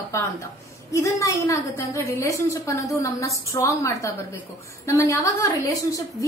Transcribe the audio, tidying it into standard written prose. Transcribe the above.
ಅಂತ. ಇದನ್ನ ಏನಾಗುತ್ತೆ ಅಂದ್ರೆ, ರಿಲೇಶನ್ಶಿಪ್ ಅನ್ನೋದು ನಮ್ಮನ್ನ ಸ್ಟ್ರಾಂಗ್ ಮಾಡ್ತಾ ಬರ್ಬೇಕು. ನಮ್ಮನ್ನ ಯಾವಾಗ ರಿಲೇಶನ್ಶಿಪ್.